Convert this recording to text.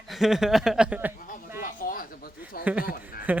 มาห้องมาทั่วคอจะมาสู้ซองก้อนนะ